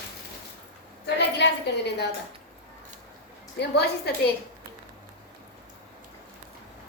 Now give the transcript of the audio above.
చూడ గిలాస్ ఇక్కడ నేను తాగుతా, నేను పోషిస్తా.